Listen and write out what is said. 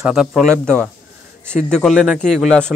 সাদা প্রলেপ দেওয়া। সিদ্ধ করলে নাকি এগুলো আসলে।